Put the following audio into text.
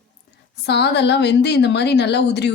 சாதெல்லாம் வெந்து இந்த மாதிரி நல்லா உதிரி.